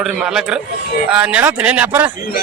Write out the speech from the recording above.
ನೋಡ್ರಿ ಮಾಲಕರು. ನೆಡತ್ತೇನೆ ವ್ಯಾಪಾರ.